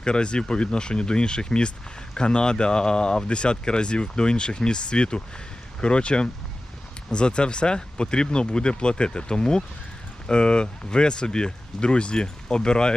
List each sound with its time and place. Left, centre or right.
0.0 s speech: left